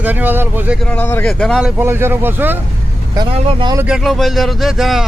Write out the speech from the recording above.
ధన్యవాదాలు బస్సు ఎక్కిన వాళ్ళందరికీ. తెనాలి పుల్లల చెరువు బస్సు తెనాలిలో 4 గంటలకు బయలుదేరుతుంది.